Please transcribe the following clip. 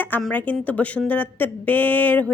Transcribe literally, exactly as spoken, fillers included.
আমরা কিন্তু বসুন্ধরাতে বের।